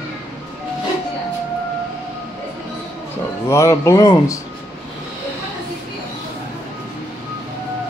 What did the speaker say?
A lot of balloons.